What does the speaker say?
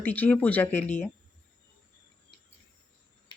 तिचीही पूजा केली आहे.